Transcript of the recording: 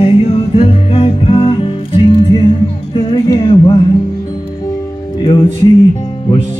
有的害怕今天的夜晚，尤其我。